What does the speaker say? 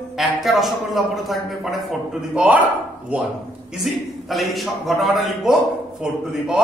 একটা রসগোল্লা পড়ে থাকবে, মানে 4 to the power 1। Easy. তাহলে এই সব ঘটনাটা লিখবো 4 to the power.